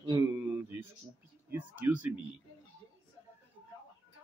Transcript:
Desculpe, excuse me.